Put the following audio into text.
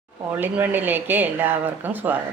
All in വണ്ണിലേക്ക് എല്ലാവർക്കും സ്വാഗതം.